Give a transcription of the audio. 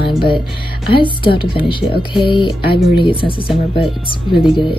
But I still have to finish it, okay? I've been reading it since the summer, but it's really good.